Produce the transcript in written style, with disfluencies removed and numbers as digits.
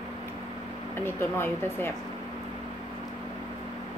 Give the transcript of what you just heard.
อันนี้ตัวน้อยอยู่แต่แซ่บ